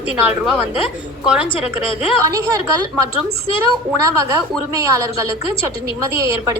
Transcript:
4 ரூபா வந்து குறைஞ்சிருக்கிறது. வணிகர்கள் மற்றும் சிறு உணவக உரிமையாளர்களுக்கு சற்று நிம்மதியை ஏற்படுத்தி.